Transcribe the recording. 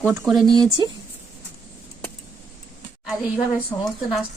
Coat করে নিয়েছি। আর এইভাবে সমস্ত নাস্তা।